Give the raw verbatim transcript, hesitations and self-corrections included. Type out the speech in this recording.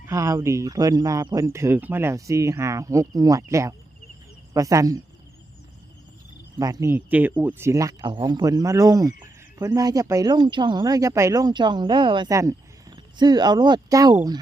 ข่าวดีเพิ่นว่าเพิ่นถืกมาแล้วสี่ห้าหกงวดแล้ว ว่าซั่น บัดนี้เจอุสิลักเอาของเพิ่นมาลง เพิ่นว่าอย่าไปลงช่องเด้ออย่าไปลงช่องเด้อว่าซั่น ซื้อเอาโลดเจ้า